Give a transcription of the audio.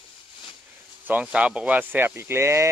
สองสาวบอกว่าแซ่บอีกแล้